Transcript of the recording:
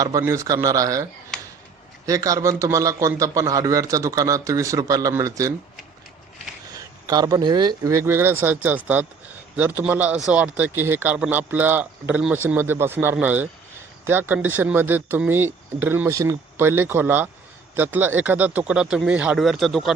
Carbon use करणार आहे. हे कार्बन तुम्हाला कोणत्या पण हार्डवेअरच्या दुकानात 20 रुपयाला मिळतील. कार्बन हे वेगवेगळ्या साईजचे असतात. जर तुम्हाला असं वाटतं की हे कार्बन आपल्या ड्रिल मशीनमध्ये बसणार नाही, त्या कंडिशनमध्ये तुम्ही ड्रिल मशीन पहिले खोला, त्यातला एखादा तुकडा तुम्ही हार्डवेअरच्या दुकान.